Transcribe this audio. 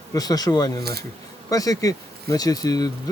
Розташування нашої пасіки, значить,